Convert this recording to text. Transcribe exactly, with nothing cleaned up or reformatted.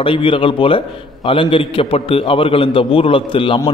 படை வீரர்கள் போல அலங்கரிக்கப்பட்டு அவர்கள் இந்த ஊர்வலத்தில் அம்மன்.